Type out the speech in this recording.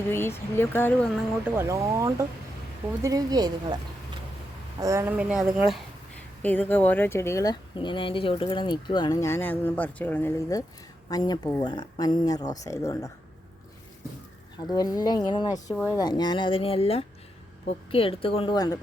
ഈ ശല്യക്കാർ വന്നങ്ങോട്ട് വല്ലാണ്ട് ഉപദ്രവിക്കുകയാണ് ഇതുങ്ങളെ. അത് കാരണം പിന്നെ അതുങ്ങളെ ഇതൊക്കെ ഓരോ ചെടികൾ ഇങ്ങനെ അതിന്റെ ചുവട്ടിൽ കൂടെ നിൽക്കുവാണ്. ഞാനതൊന്നും പറിച്ച് കളഞ്ഞില്ല. ഇത് മഞ്ഞപ്പൂവാണ്, മഞ്ഞ റോസ. ഇതുകൊണ്ടോ അതുമെല്ലാം ഇങ്ങനെ നശിച്ചു പോയതാണ്. ഞാനതിനെല്ലാം പൊക്കി എടുത്തു കൊണ്ട്.